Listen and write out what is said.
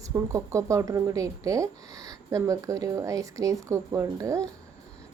Spoon cocoa പൗഡറും കൂടി ഇട്ട് നമുക്കൊരു ice cream scoop കൊണ്ട്.